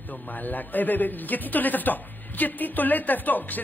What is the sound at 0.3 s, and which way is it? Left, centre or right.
A man's voice, left.